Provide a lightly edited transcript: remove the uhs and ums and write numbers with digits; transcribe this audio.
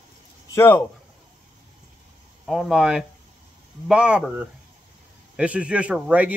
So, on my bobber, this is just a